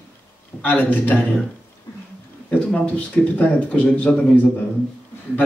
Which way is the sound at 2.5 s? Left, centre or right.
Centre.